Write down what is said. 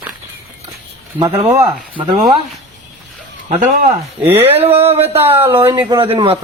মাতাল বাবা, মাতাল বাবা, মাতাল বাবা। এল বাবা বেতাল হয়নি কোনোদিন মাতাল।